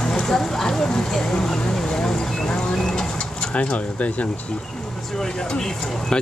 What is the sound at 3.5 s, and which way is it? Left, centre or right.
Speech, left.